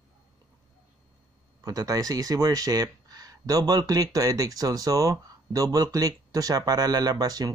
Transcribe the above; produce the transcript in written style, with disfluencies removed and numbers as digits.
Punta tayo sa EasyWorship. Double click to edit zone. So, double click to siya para lalabas yung